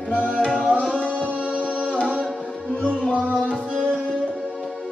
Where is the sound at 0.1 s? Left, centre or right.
Left.